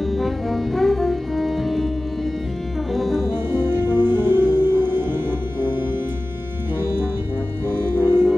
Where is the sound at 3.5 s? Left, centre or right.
Right.